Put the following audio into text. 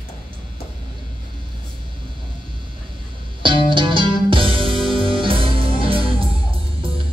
(no speech)